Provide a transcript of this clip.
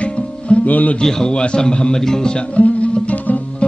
Ɗo noddi Hawwa Samba Hammadi Moussa.